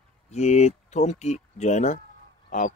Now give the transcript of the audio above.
ये थोम की जो है ना आप।